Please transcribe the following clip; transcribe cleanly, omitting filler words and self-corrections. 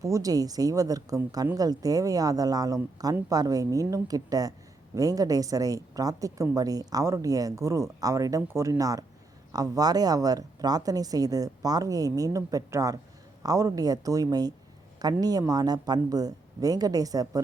பூஜை செய்வதற்கும் கண்கள் தேவையாதலாலும் கண் பார்வை மீண்டும் கிட்ட வேங்கடேசரை பிரார்த்திக்கும்படி அவருடைய குரு அவரிடம் கூறினார். அவ்வாறே அவர் பிரார்த்தனை செய்து பார்வையை மீண்டும் பெற்றார். அவருடைய தூய்மை, கண்ணியமான பண்பு வேங்கடேச.